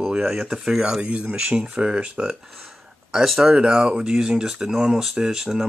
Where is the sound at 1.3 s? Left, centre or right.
Centre.